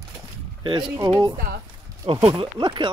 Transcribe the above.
Here's all. Oh, look at